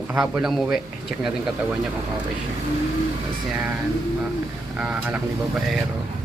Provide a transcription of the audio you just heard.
Kahapon lang umuwi. Check natin katawan niya kung okay siya. Tapos yan, anak ni Babaero.